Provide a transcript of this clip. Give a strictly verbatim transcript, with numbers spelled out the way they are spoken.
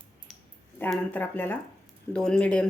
त्यानंतर आपल्याला दोन मीडियम.